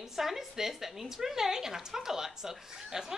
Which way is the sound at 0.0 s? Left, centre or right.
Centre.